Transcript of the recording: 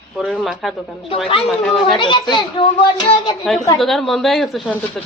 বড়ের মাখা দোকান, সবাইকে মাখা মাখা দিচ্ছে। দোকান বন্ধ হয়ে গেছে, সন্টুর দোকান।